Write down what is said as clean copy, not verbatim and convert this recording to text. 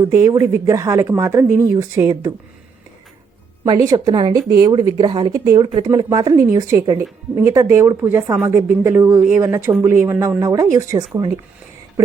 దేవుడి విగ్రహాలకి మాత్రం దీన్ని యూస్ చేయొద్దు. మళ్ళీ చెప్తున్నానండి, దేవుడి విగ్రహాలకి, దేవుడి ప్రతిమలకి మాత్రం దీన్ని యూస్ చేయకండి. మిగతా దేవుడి పూజా సామాగ్రి బిందెలు ఏమన్నా, చెంబులు ఏమన్నా ఉన్నా కూడా యూస్ చేసుకోండి. ఇప్పుడు.